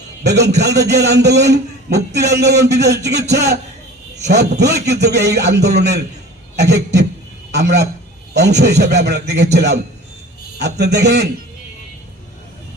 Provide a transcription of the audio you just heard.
বেগম খালেদা জিয়ার আন্দোলন, মুক্তির আন্দোলন, বিদেশ চিকিৎসা, সবগুলোই কিন্তু এই আন্দোলনের এক একটি আমরা অংশ হিসাবে আমরা দেখেছিলাম। আপনি দেখেন।